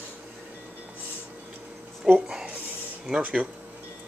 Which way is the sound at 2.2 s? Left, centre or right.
Centre.